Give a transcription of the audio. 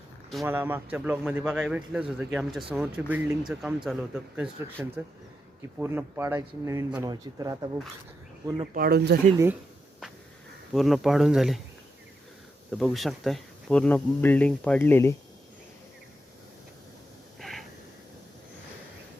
तुम्हाला मागच्या ब्लॉगमध्ये बघायला भेटलंच होतं की आमच्या समोरच्या बिल्डिंगचं काम चालू होतं, कन्स्ट्रक्शनचं, की पूर्ण पाडायची, नवीन बनवायची. तर आता बघ, पूर्ण पाडून झालेली, पूर्ण पाडून झाले. तर बघू शकताय, पूर्ण बिल्डिंग पाडलेली.